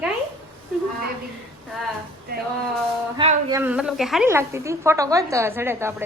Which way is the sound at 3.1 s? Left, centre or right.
Centre.